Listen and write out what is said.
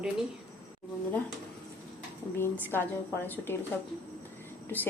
নিই বন্ধুরা, বিনস, গাজর, কড়াইশুঁটি এগুলো সব একটু।